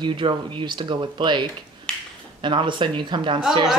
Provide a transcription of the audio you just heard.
You used to go with Blake, and all of a sudden you come downstairs.